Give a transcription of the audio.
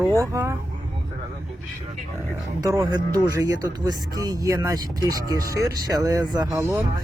Дороги дуже є тут вузькі, є наче трішки ширші, але загалом.